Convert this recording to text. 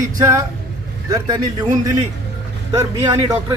इच्छा जर त्यांनी लिहून दिली तर मी आणि डॉक्टर.